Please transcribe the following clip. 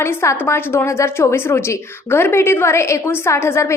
आणि 7 मार्च 2024 रोजी घरभेटीद्वारे एकूण 60,000.